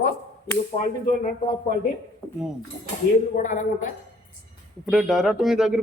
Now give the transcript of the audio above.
ఇది క్వాలిటీ చూడండి, top quality. గేదెలు కూడా అలాగే ఉంటాయి. ఇప్పుడు డైరెక్ట్ మీ దగ్గర.